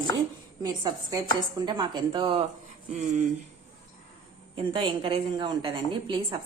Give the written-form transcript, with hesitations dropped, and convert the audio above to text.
మీరు సబ్స్క్రైబ్ చేసుకుంటే మాకు ఎంతో ఎంతో ఎంకరేజింగ్గా ఉంటుందండి. ప్లీజ్.